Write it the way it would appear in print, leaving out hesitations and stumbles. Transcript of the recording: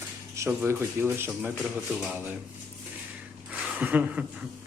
Що б ви хотіли, щоб ми приготували.